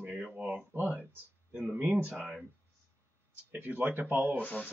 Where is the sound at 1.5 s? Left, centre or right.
Centre.